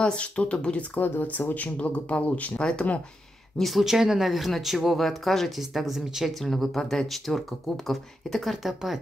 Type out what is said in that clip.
Что-то будет складываться очень благополучно. Поэтому не случайно, наверное, от чего вы откажетесь, так замечательно выпадает четверка кубков. Это карта апатии.